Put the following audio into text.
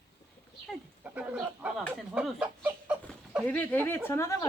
Hadi. Al al sen horoz. Evet evet sana da var.